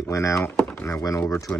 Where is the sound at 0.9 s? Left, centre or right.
Left.